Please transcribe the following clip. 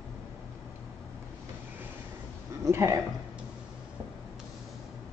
Okay.